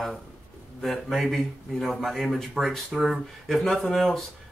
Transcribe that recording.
That maybe, you know, my image breaks through. If nothing else,